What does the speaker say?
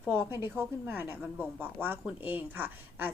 Four Pentacle ขึ้นมาเนี่ยมันบ่งบอกว่าคุณเองค่ะอาจ